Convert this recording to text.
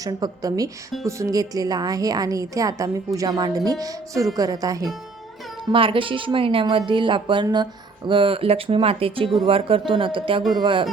फक्त मी पुसून घेतलेला आहे आणि इथे आता मी पूजा मांडणी सुरू करत आहे. मार्गशीर्ष महिन्यामधील आपण लक्ष्मी मातेची गुरुवार करतो ना, तर त्या.